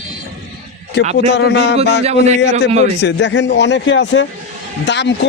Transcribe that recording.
কেউ আপনারা তো দীর্ঘদিন প্রতারণা বা কোনো যাবত একই রকমভাবে। ইয়াতে পড়ছে। দেখেন অনেকে আছে দাম।